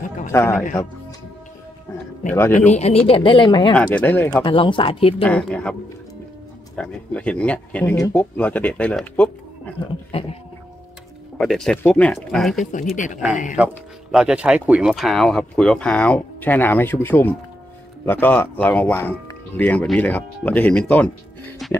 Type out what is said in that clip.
ใช่ครับ เดี๋ยวเราจะดู อันนี้เด็ดได้เลยไหมอ่ะ เด็ดได้เลยครับ ลองสาธิตดู เนี่ยครับ จากนี้เราเห็นเงี้ยเห็นอย่างนี้ปุ๊บเราจะเด็ดได้เลยปุ๊บ พอเด็ดเสร็จปุ๊บเนี่ย อันนี้คือส่วนที่เด็ดออกมาแล้ว ครับ เราจะใช้ขุยมะพร้าวครับขุยมะพร้าวแช่น้ำให้ชุ่มๆแล้วก็เรามาวางเรียงแบบนี้เลยครับ เราจะเห็นเป็นต้นเนี่ย